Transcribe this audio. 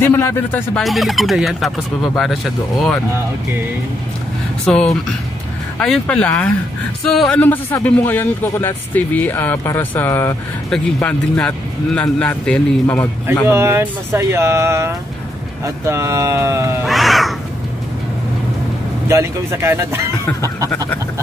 Hindi, malapit na tayo sa bahay, liliko na yan. Tapos bababa na siya doon. Ah, okay. So, ayun pala. So, ano masasabi mo ngayon, Coconuts TV, para sa naging bonding natin ni Mama Ayun, Mitz? Masaya. At galing kami sa Canada.